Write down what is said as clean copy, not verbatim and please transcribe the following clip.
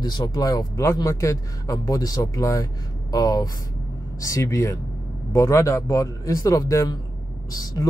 The supply of black market and bought the supply of CBN. But instead of them